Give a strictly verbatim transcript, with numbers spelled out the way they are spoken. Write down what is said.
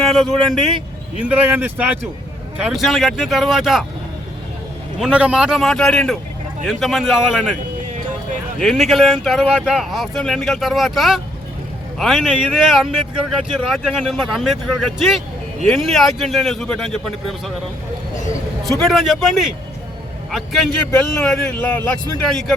చూడండి, ఇందిరాగాంధీ స్టాచ్యూ కమిషన్లు కట్టిన తర్వాత మొన్న ఒక మాట మాట్లాడిండు, ఎంతమంది కావాలన్నది. ఎన్నికలైన తర్వాత, అసెంబ్లీ ఎన్నికల తర్వాత ఆయన ఇదే అంబేద్కర్ వచ్చి, రాజ్యాంగ నిర్మాత అంబేద్కర్ వచ్చి ఎన్ని యాక్సిడెంట్లు అయినా చూపెట్టని చెప్పండి. ప్రేమ సాగరం చూపెట్టమని చెప్పండి. అక్కంజీ బెల్ అది ల- లక్ష్మీ ఇక్కడ.